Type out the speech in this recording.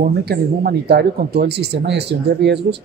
Un mecanismo humanitario con todo el sistema de gestión de riesgos.